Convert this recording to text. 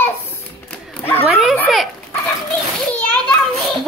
What is it?